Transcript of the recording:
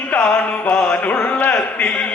കാണുവാനുള്ളത്തിൽ.